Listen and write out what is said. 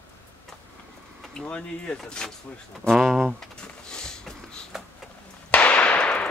Ну они ездят, там слышно. Ага.